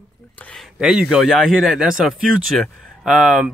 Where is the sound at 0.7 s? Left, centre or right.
Centre.